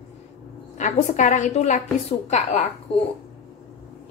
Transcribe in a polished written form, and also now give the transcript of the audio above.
Aku sekarang itu lagi suka lagu.